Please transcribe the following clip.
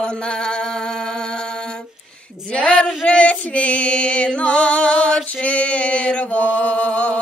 Держить вино червоне.